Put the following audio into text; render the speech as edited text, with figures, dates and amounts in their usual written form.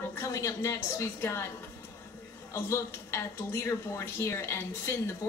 Well, coming up next, we've got a look at the leaderboard here, and Finn, the board.